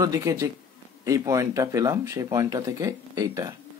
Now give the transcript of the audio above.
দিকে যে এই পয়েন্টটা পেলাম সেই পয়েন্টটা থেকে এইটা।